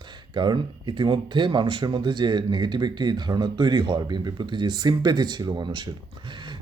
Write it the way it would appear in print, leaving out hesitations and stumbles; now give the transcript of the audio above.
কারণ ইতিমধ্যে মানুষের মধ্যে যে নেগেটিভ একটি ধারণা তৈরি হওয়ার, বিএনপির প্রতি যে সিম্প্যাথি ছিল মানুষের,